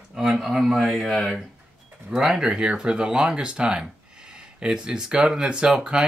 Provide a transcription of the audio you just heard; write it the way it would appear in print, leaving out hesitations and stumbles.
On my grinder here for the longest time. It's gotten itself kind